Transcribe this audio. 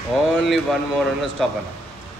Only one more అన్న stop అన్న.